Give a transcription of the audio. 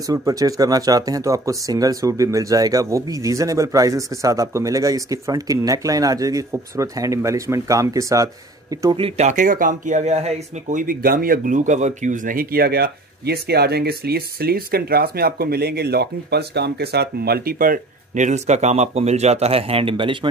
Suit purchase करना चाहते हैं तो आपको सिंगल सूट भी मिल जाएगा, वो भी रीजनेबल प्राइसेस के साथ आपको मिलेगा। इसकी फ्रंट की नेक लाइन आ जाएगी खूबसूरत हैंड एम्बेलिशमेंट काम के साथ। ये टोटली टाके का काम किया गया है, इसमें कोई भी गम या ग्लू का वर्क यूज नहीं किया गया। ये इसके आ जाएंगे sleeves, sleeves contrast में आपको मिलेंगे लॉकिंग पल्स काम के साथ, मल्टीपल नीडल्स का काम आपको मिल जाता है, हैंड एम्बेलिशमेंट।